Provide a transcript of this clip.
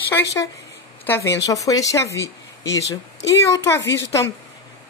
Só isso, tá vendo? Só foi esse aviso. E outro aviso também.